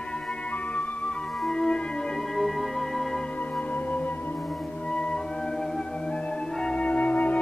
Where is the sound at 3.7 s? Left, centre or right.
Left.